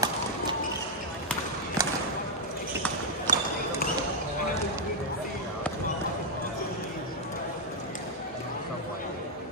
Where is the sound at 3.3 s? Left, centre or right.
Right.